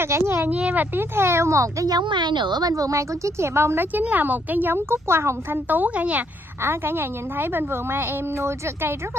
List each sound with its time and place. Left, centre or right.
0.0 s a woman's voice: right
0.5 s a woman's voice: right
1.1 s a child's voice: right
4.0 s a woman's voice: right
5.7 s a woman's voice: right
6.6 s a woman's voice: right